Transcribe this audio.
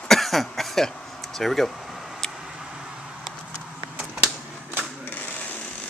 So here we go.